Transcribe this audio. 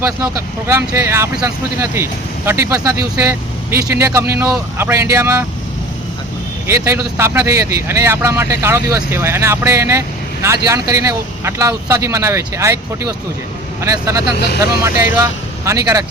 31નો programme છે એ આપણી સંસ્કૃતિ નથી. 31ના દિવસે ઈસ્ટ ઇન્ડિયા કંપનીનો આપણા ઇન્ડિયામાં એ થયેલું, સ્થાપના થઈ હતી અને એ આપણા માટે કાળો દિવસ કહેવાય અને આપણે એને નાચ ગાન કરીને આટલા ઉત્સાહથી મનાવે છે. આ એક ખોટી વસ્તુ છે અને સનાતન ધર્મ માટે આ હાનિકારક છે.